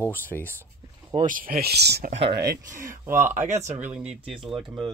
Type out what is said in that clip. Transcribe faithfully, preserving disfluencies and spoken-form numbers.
Horse face. Horse face. All right. Well, I got some really neat diesel locomotives.